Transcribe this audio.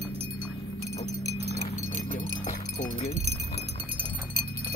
Oh, there you go. Pulling good.